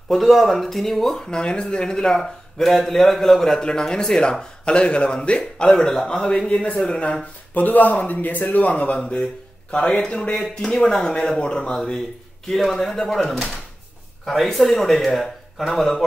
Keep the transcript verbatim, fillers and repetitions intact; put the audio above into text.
பொதுவா வந்து திணிவு நாங்க என்ன செய்ய என்னதுல கிரகத்துல கிலோகிராத்துல நாங்க என்ன செய்யலாம், அலகுகளை வந்து அளவிடலாம். ஆகவே இங்க என்ன சொல்றேன் நான், பொதுவாக வந்து இங்க செல்லுவாங்க வந்து கரையத்தினுடைய திணிவை நாங்க மேல போடுற மாதிரி கீழே வந்து என்னத்தை போடணும், கரைசலினுடைய கனவளவு.